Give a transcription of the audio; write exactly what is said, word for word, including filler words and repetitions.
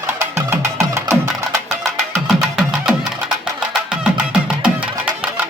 (no speech)